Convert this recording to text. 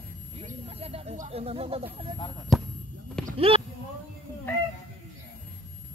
Ini masih ada dua.